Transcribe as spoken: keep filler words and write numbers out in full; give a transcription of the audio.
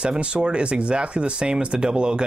Seven sword is exactly the same as the double O.